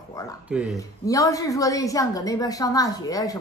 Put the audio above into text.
活了。对。你要是说的像搁那边上大学什么。